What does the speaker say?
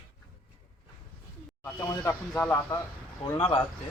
साच्यामध्ये टाकून झाला, आता खोलणार आहात ते.